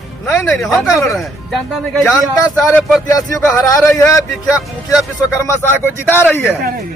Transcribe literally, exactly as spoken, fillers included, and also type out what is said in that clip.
नहीं नहीं, हम कहाँ लड़ रहे हैं? जनता ने जनता सारे प्रत्याशियों को हरा रही है, मुखिया विश्वकर्मा शाह को जिता रही है।